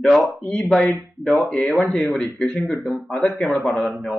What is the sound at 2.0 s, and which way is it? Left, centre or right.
Speech, centre.